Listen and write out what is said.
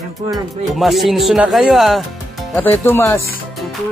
Umasinso na kayo ah. Tatay Tomas.